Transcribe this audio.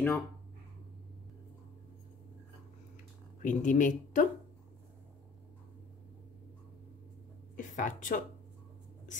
Quindi metto e faccio.